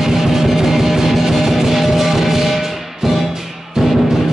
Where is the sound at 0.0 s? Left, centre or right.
Centre.